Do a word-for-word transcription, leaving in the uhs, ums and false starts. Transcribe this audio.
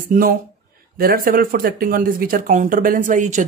No. There are several forces acting on this which are counterbalanced by each other.